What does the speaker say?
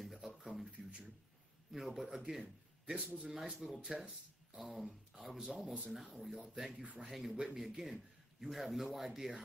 In the upcoming future. You know, but again, this was a nice little test. I was almost an hour, y'all. Thank you for hanging with me. Again, you have no idea.